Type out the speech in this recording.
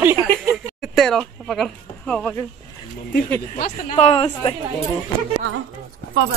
तेरो पकड़, हाँ पकड़। मस्त ना? मस्त है। हाँ।